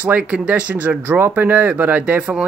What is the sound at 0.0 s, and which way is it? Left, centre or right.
Speech, right.